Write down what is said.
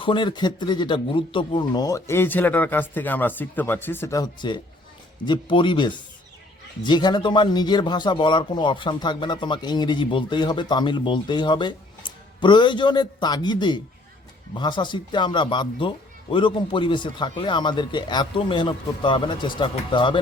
শিক্ষণের ক্ষেত্রে যেটা গুরুত্বপূর্ণ এই ছেলেটার কাছ থেকে আমরা শিখতে পারছি, সেটা হচ্ছে যে পরিবেশ, যেখানে তোমার নিজের ভাষা বলার কোনো অপশান থাকবে না, তোমাকে ইংরেজি বলতেই হবে, তামিল বলতেই হবে। প্রয়োজনের তাগিদে ভাষা শিখতে আমরা বাধ্য। ওই রকম পরিবেশে থাকলে আমাদেরকে এত মেহনত করতে হবে না, চেষ্টা করতে হবে।